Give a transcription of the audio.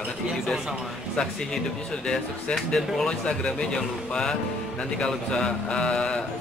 Ini udah saksi hidupnya sudah sukses, dan follow Instagramnya jangan lupa. Nanti kalau bisa.